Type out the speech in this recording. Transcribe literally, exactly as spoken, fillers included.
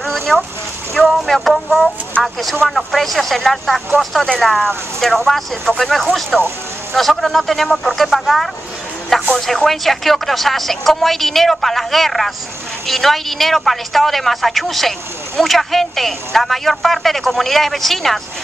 Yo me opongo a que suban los precios el alto costo de, la, de los buses, porque no es justo. Nosotros no tenemos por qué pagar las consecuencias que otros hacen. ¿Cómo hay dinero para las guerras y no hay dinero para el estado de Massachusetts? Mucha gente, la mayor parte de comunidades vecinas.